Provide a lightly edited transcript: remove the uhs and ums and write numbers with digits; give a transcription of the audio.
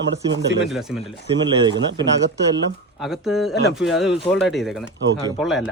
നമ്മുടെ സിമെന്റ്. സിമെന്റില്ല. സിമെന്റിൽ ചെയ്തേക്കുന്നത്. പിന്നെ അകത്ത് എല്ലാം? അകത്ത് എല്ലാം അത് സോൾഡ് ആയിട്ട് ചെയ്തേക്കുന്നത്, പൊള്ളയല്ല.